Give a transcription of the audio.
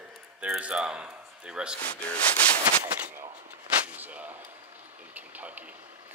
There's, they rescued theirs home though. She was in Kentucky.